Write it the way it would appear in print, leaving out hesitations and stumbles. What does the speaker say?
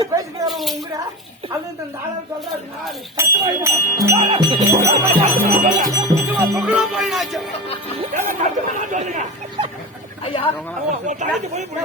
பேசிக்கிறாரு உங்கட அப்படின்னு இந்த ஆளாள் சொல்றாரு. ஐயா. உன் தங்கச்சி போய்.